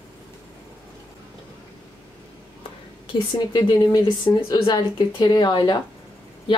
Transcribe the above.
Kesinlikle denemelisiniz. Özellikle tereyağıyla.